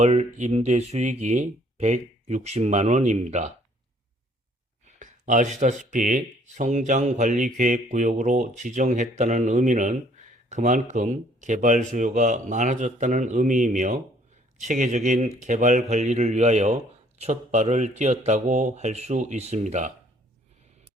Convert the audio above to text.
월 임대 수익이 160만 원입니다. 아시다시피 성장관리계획구역으로 지정했다는 의미는 그만큼 개발 수요가 많아졌다는 의미이며 체계적인 개발 관리를 위하여 첫 발을 띄었다고 할 수 있습니다.